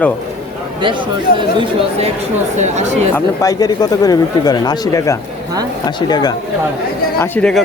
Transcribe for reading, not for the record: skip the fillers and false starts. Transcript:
150 আছে, 200 আছে, 100 আছে, 80 আছে। আপনি পাইকারি কত করে বিক্রি করেন? 80 টাকা? হ্যাঁ, 80 টাকা। 80 টাকা।